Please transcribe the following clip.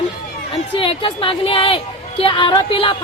आमची एकच मागणी आहे की आरोपीला.